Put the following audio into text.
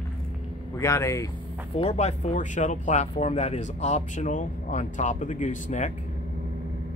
We got a 4x4 shuttle platform that is optional on top of the gooseneck.